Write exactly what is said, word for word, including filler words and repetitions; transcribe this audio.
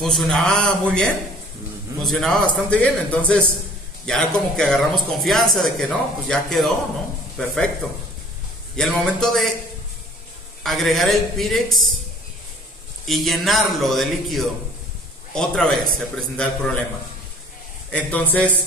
Funcionaba muy bien, uh-huh. Funcionaba bastante bien. Entonces ya como que agarramos confianza de que no, pues ya quedó, ¿no? Perfecto. Y al momento de agregar el Pirex y llenarlo de líquido, otra vez se presenta el problema. Entonces